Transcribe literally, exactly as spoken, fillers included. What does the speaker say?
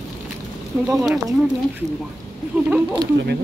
먹어라. 종료되었습니다. 그러면.